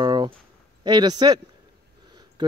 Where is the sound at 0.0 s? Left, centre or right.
Centre.